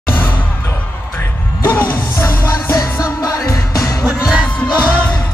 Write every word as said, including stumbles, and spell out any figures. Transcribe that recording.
Come on. Somebody said somebody wouldn't last long.